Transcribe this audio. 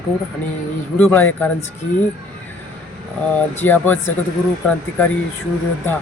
राठोड। आणि E video बनाये कारण छ की जी अब जगद्गुरु क्रांतिकारी शूर योद्धा।